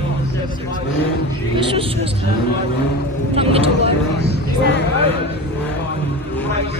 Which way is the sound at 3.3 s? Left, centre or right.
Centre.